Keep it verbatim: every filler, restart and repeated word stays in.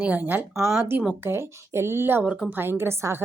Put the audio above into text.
കഴിഞ്ഞാൽ ആദ്യമൊക്കെ എല്ലാവർക്കും ഭയങ്കര സഹ.